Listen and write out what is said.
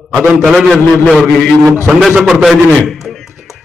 ಅದೊಂದು ತಲೆಯಲ್ಲಿ ಇರ್ಲಿ ಅವ್ರಿಗೆ ಈ ಸಂದೇಶ ಕೊಡ್ತಾ ಇದ್ದೀನಿ.